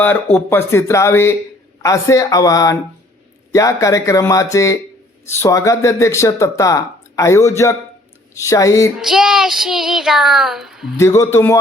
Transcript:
उपस्थित राहावे असे आवाहन या कार्यक्रमाचे स्वागताध्यक्ष तथा आयोजक शाहीर जय श्री राम. दिगोतुमो.